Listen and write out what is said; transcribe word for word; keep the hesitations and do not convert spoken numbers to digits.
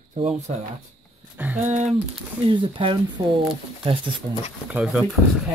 So I won't say that. Um, this was a pound for. There's just one more close up.